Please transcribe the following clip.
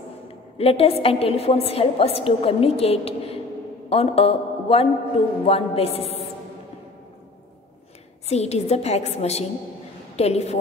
Letters and telephones help us to communicate on a one-to-one basis. See, it is the fax machine, telephone.